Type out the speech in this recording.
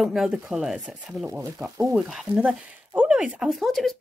Don't know the colours. Let's have a look what we've got. Oh, we've got another. Oh no, I thought it was.